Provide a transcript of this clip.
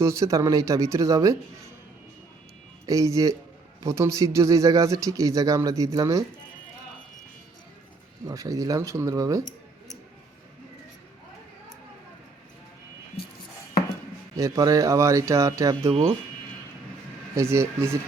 হচ্ছে, তার মানে এটা ভিতরে যাবে। এই যে প্রথম ছিদ্র যে জায়গা আছে ঠিক এই জায়গা আমরা দিয়ে দিলাম, বসাই দিলাম সুন্দরভাবে। এরপরে আবার এটা ট্যাপ দেবো, এই যে নিচে।